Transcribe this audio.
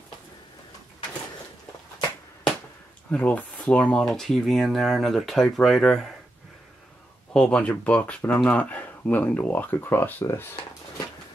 Little floor model TV in there, another typewriter, whole bunch of books, but I'm not willing to walk across this.